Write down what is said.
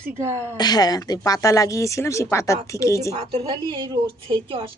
হ্যাঁ, তো পাতা লাগিয়েছিলাম, সেই পাতার থেকে এই যে পাথর ফেলি এই রোজ।